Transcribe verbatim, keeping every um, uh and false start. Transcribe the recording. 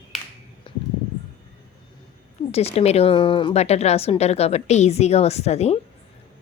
Just మీరు butter రాసుంటారు కాబట్టి ఈజీగా వస్తుంది.